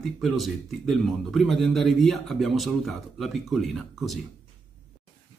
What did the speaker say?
Pelosetti del mondo. Prima di andare via abbiamo salutato la piccolina così.